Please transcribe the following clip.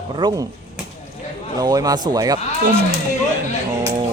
รุ่ง โรยมาสวยครับ โอ้